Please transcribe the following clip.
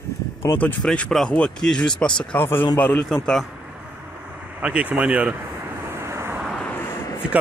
Como eu tô de frente pra rua aqui, às vezes passa carro fazendo um barulho, tentar. Aqui que maneiro. Fica